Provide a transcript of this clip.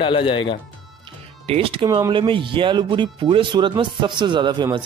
डाला जाएगा। टेस्ट के मामले में ये आलू पूरी पूरे सूरत में सबसे ज़्यादा फेमस।